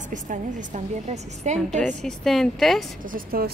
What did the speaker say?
Las pestañas están bien resistentes. Están resistentes. Entonces todo.